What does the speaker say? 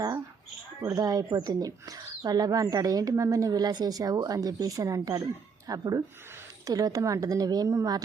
వృధా అయిపోతుంది. వల్లభ అంటాడు, ఏంటి మమ్మీ నువ్వు ఇలా చేశావు అని చెప్పేసి అని అంటాడు. అప్పుడు తిలోత్తమ అంటుంది, నువ్వేమి.